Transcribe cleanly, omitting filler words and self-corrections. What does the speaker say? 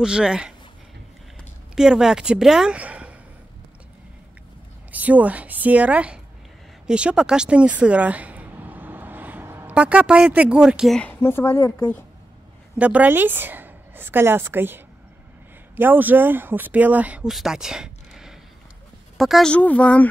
Уже 1 октября. Все серо. Еще пока что не сыро. Пока по этой горке мы с Валеркой добрались с коляской, я уже успела устать. Покажу вам.